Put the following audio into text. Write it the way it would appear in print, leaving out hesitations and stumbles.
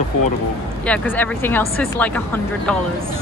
Affordable. Yeah, because everything else is like $100.